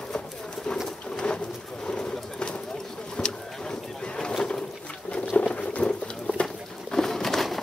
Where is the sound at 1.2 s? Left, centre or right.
Left.